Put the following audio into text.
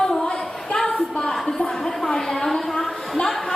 990 บาทจากท่านไปแล้วนะคะนับ